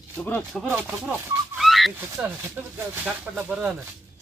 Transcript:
छबुराव, छबुराव, छबुराव, हे कसं झालं? कसं गाठ पडला, बरं झालं.